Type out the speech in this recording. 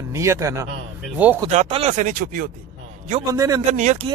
नीयत है ना, वो खुदा ताला से नहीं छुपी होती। जो बंदे ने अंदर नीयत की।